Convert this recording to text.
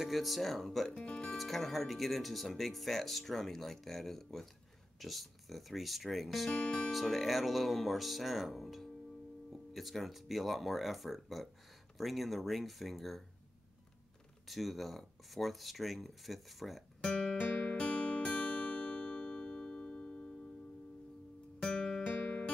A good sound, but it's kind of hard to get into some big fat strumming like that with just the three strings. So to add a little more sound, it's going to be a lot more effort, but bring in the ring finger to the fourth string, fifth fret.